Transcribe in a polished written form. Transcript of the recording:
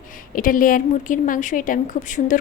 এটা লেয়ার মুরগির মাংস, এটা আমি খুব সুন্দর।